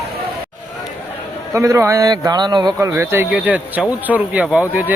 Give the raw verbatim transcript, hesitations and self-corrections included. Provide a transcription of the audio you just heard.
તો મિત્રો, અહીંયા એક ધાણાનો વકલ વેચાઈ ગયો છે, ચૌદસો રૂપિયા ભાવ થયો છે.